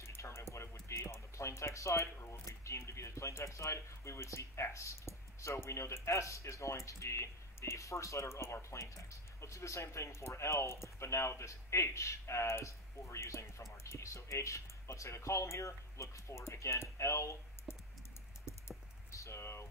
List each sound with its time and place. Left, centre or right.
0.0 s music: left
0.8 s speech: left
18.4 s typing: left